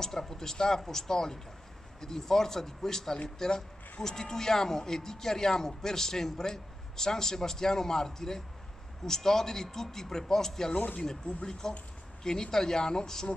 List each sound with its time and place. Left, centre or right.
0.0 s speech: centre